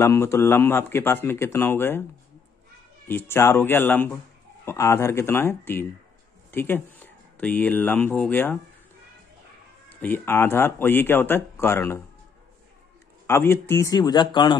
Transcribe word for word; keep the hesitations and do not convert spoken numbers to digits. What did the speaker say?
लंब, तो लंब आपके पास में कितना हो गया, ये चार हो गया लंब, और आधार कितना है तीन, ठीक है। तो ये लंब हो गया, ये आधार, और ये क्या होता है कर्ण। अब ये तीसरी भुजा कर्ण।